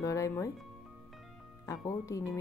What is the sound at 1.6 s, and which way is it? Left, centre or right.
Speech, left.